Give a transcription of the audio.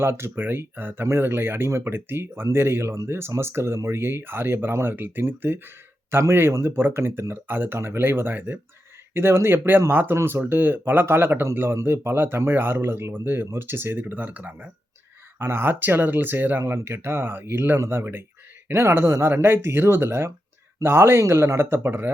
வரலாற்று பிழை. தமிழர்களை அடிமைப்படுத்தி வந்தேரிகள் வந்து சமஸ்கிருத மொழியை ஆரிய பிராமணர்கள் திணித்து தமிழை வந்து புறக்கணித்தனர். அதுக்கான விளைவு தான் இது. இதை வந்து எப்படியாவது மாற்றணும்னு சொல்லிட்டு பல காலகட்டத்தில் வந்து பல தமிழ் ஆர்வலர்கள் வந்து முயற்சி செய்துக்கிட்டு தான் இருக்கிறாங்க. ஆனால் ஆட்சியாளர்கள் செய்கிறாங்களான்னு கேட்டால் இல்லைன்னு தான் விடை. என்ன நடந்ததுன்னா, 2020 இந்த ஆலயங்களில் நடத்தப்படுற